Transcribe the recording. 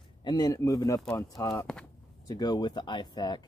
And then moving up on top to go with the IFAK.